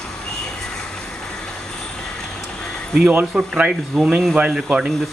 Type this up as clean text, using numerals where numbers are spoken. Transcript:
We also tried zooming while recording this.